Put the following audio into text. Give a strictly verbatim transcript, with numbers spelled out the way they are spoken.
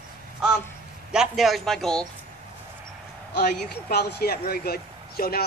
Um, that there is my goal. Uh, you can probably see that very good. So now.